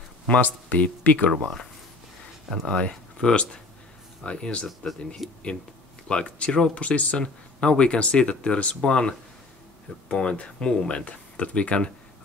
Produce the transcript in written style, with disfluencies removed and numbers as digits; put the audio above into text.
Must be bigger one. And I insert that in like zero position. Now we can see that there is 1 point movement that we can